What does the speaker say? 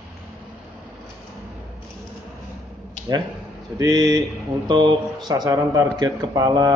Ya, jadi untuk sasaran target kepala